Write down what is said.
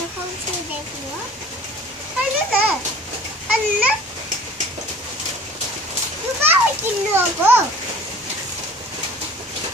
देख्नु खानु न, खानु न। यो बाबा किन्नु आएको।